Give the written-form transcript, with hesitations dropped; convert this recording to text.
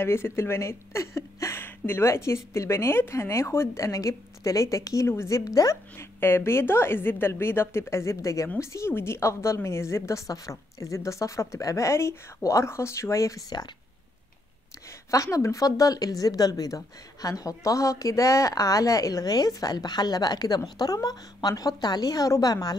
يا ست البنات. دلوقتي يا ست البنات هناخد، أنا جبت 3 كيلو زبدة بيضة. الزبدة البيضة بتبقى زبدة جاموسي، ودي أفضل من الزبدة الصفراء. الزبدة الصفراء بتبقى بقري وارخص شوية في السعر، فإحنا بنفضل الزبدة البيضة. هنحطها كده على الغاز في قلب حلة بقى كده محترمة، وهنحط عليها ربع معلقة.